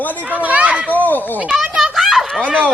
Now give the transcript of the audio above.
Dito na, dito. Oh. Bitawan niyo ako! Ano?